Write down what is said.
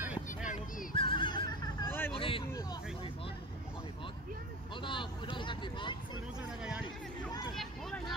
6、7、6、6、 6、6。